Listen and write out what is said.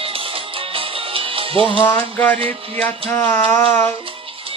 Bu han garip yatağı.